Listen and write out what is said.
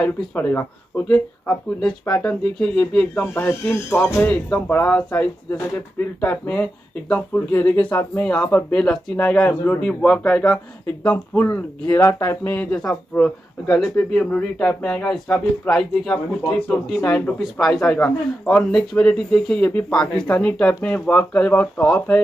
Rupees पड़ेगा। Okay, आपको next pattern देखिए, ये भी एकदम बेहतरीन टॉप है, एकदम बड़ा साइज जैसे कि प्रिंट टाइप में है, एकदम फुल घेरे के साथ में। यहाँ पर बेल आस्तीन आएगा, एम्ब्रॉयडरी वर्क आएगा, एकदम फुल घेरा टाइप में है, जैसा गले पे भी एम्ब्रॉयडरी टाइप में आएगा। इसका भी प्राइस देखिए आपको 329 रुपीज़ प्राइस आएगा। और नेक्स्ट वेराइटी देखिए, ये भी पाकिस्तानी टाइप में वर्क करे हुआ टॉप है।